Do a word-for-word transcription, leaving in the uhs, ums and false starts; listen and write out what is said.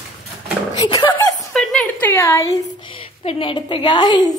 പെണ്ണെടുത്ത് guys, പെണ്ണെടുത്ത് guys.